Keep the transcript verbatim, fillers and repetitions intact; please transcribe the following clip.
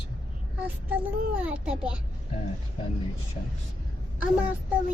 Hastalığım var tabii. Evet, ben de içeceğim. Ama hastalığım.